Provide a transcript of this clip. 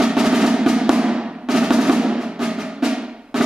(no speech)